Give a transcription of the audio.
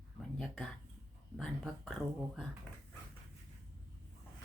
บรรยากาศ บ้านพักครูค่ะ